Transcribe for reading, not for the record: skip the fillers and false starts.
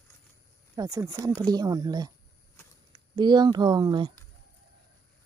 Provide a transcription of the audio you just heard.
ยอดสั้นๆ พอดีอ่อนเลย เหลืองทองเลย